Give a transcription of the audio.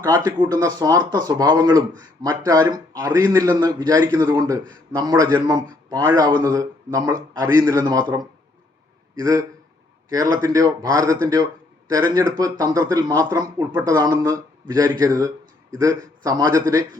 കാട്ടിക്കൂട്ടുന്ന സ്വാർത്ഥ സ്വഭാവങ്ങളും മറ്റാരും അറിയുന്നില്ലെന്ന് വിചാരിക്കുന്നത് കൊണ്ട് നമ്മുടെ ജന്മം പാഴാവുന്നത് നമ്മൾ അറിയുന്നില്ലെന്ന് മാത്രം. ഇത് കേരളത്തിന്റെയോ ഭാരതത്തിന്റെയോ തെരഞ്ഞെടുപ്പ് തന്ത്രത്തിൽ മാത്രം ഉൾപ്പെട്ടതാണെന്ന് വിചാരിക്കരുത്. ഇത് സമാജത്തിലെ